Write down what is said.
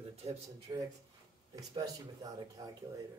The tips and tricks, especially without a calculator.